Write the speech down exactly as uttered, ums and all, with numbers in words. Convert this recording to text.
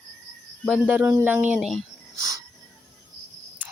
Banda ron lang yun eh.